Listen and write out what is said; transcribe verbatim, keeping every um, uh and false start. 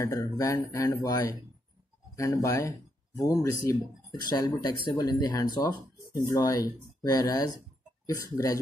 When and why and by whom received, it shall be taxable in the hands of employee, whereas if gratuity.